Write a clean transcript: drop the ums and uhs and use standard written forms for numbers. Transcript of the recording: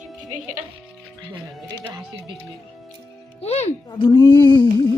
এটাই তো হাসির পিকনিক। রাধুনি।